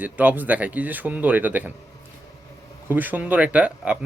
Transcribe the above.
Tops দেখাই, কি যে সুন্দর এটা দেখেন, খুবই সুন্দর একটা।